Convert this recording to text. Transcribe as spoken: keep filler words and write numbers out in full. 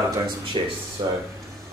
Doing some chest. So.